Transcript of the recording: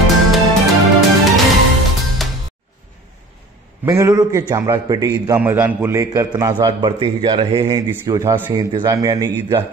बेंगलुरु के चामराजपेटे ईदगाह मैदान को लेकर तनाज़ात बढ़ते ही जा रहे हैं, जिसकी वजह से इंतजामिया ने ईदगाह।